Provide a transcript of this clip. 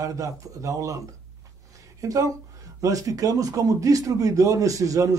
Da Holanda. Então, nós ficamos como distribuidor nesses anos.